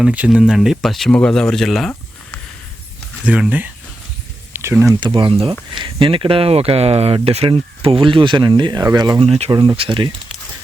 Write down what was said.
చెందిందండి, పశ్చిమ గోదావరి జిల్లా. ఇదిగోండి చూడండి ఎంత బాగుందో. నేను ఇక్కడ ఒక డిఫరెంట్ పువ్వులు చూశానండి, అవి ఎలా ఉన్నాయో చూడండి ఒకసారి.